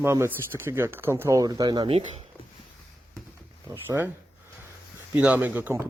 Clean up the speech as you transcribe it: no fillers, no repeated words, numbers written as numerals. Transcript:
Mamy coś takiego jak controller dynamic. Proszę. Wpinamy go.